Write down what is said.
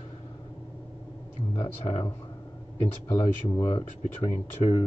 And that's how interpolation works between two